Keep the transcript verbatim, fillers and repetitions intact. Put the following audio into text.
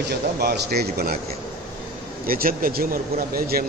था बाहर स्टेज बना के। ये छत का झूमर पूरा बेल्जियम।